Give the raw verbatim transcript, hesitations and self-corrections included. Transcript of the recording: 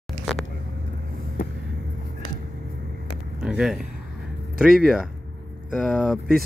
Okay. Trivia. Uh, piece.